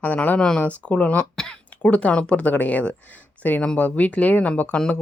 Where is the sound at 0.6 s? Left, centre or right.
Left.